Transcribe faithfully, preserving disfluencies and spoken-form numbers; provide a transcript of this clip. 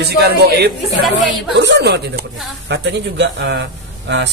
Bisikan goib. Bisikan gaib. Urusan banget nih dapetnya. Katanya juga uh, uh,